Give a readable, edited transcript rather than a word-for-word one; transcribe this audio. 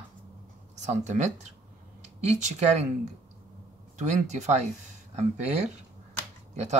سنتيمتر، each carrying 25 أمبير. يا ترى.